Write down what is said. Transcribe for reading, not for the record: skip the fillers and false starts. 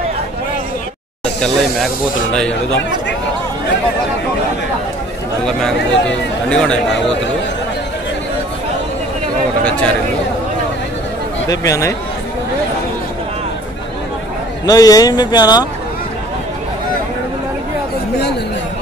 తెల్ల మేకపోతులు ఉన్నాయి, అడుగుదాం. నల్ల మేకపోతు అన్నీ ఉన్నాయి మేకపోతులు. ఒకటి వచ్చారు ఇల్లు. అంతే ప్యానా నువ్వు ఏమి ప్యానా?